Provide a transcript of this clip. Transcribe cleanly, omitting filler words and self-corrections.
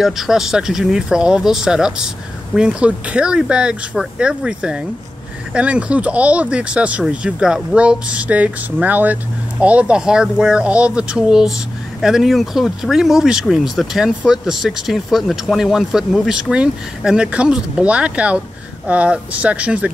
Truss sections you need for all of those setups. We include carry bags for everything, and it includes all of the accessories. You've got ropes, stakes, mallet, all of the hardware, all of the tools, and then you include three movie screens, the 10-foot, the 16-foot, and the 21-foot movie screen, and it comes with blackout sections that